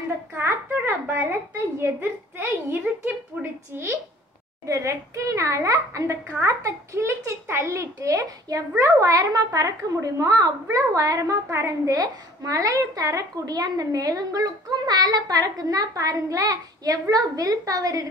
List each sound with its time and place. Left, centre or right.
0.4 s a sound: right
1.8 s a woman's voice: right
3.3 s a sound: right
3.7 s a woman's voice: right
4.6 s a woman's voice: right
11.6 s a woman's voice: right